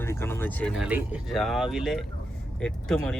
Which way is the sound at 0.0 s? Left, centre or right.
Centre.